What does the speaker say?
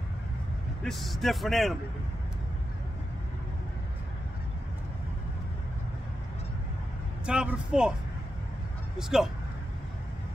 This is a different animal. Top of the fourth. Let's go.